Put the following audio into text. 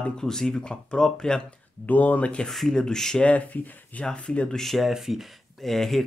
Inclusive com a própria dona, que é filha do chefe. Já a filha do chefe.